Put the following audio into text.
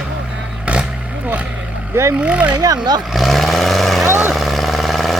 เดือยหมูบ่ได้ยังเนาะ